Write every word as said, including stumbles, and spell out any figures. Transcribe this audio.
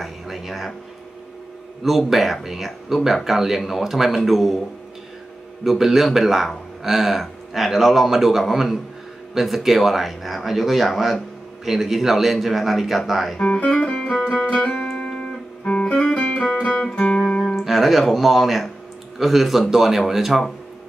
อะไรเงี้ยนะครับ รูปแบบอย่างเงี้ยรูปแบบการเรียงโน้ตทำไมมันดู ดูเป็นเรื่องเป็นราวอ่าอ่าเดี๋ยวเราลองมาดูกันว่ามันเป็นสเกลอะไรนะครับยกตัวอย่างว่าเพลงตะกี้ที่เราเล่นใช่ไหมนาฬิกาตาย อ่าถ้าเกิดผมมองเนี่ยก็คือส่วนตัวเนี่ยผมจะชอบ